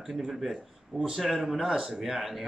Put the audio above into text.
كني في البيت، وسعر مناسب يعني.